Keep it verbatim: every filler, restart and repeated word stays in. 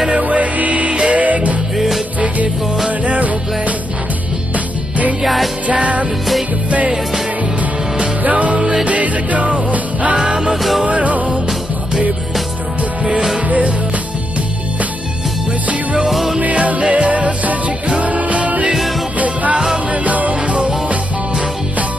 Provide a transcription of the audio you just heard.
Anyway, yeah, got me a ticket for an aeroplane. Ain't got time to take a fast train. Lonely days are gone, I'm a going home. My baby just wrote me a letter. When she wrote me a letter, said she couldn't live without me no more.